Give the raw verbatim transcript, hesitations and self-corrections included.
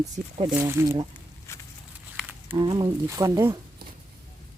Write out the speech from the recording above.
สิบกว่าดอกนี่ละ หามึงอีกก่อนเด้อ